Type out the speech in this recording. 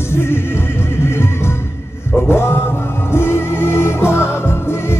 我问天，我问天。